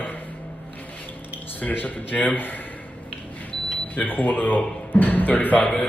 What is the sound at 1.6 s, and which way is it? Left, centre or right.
Speech, left.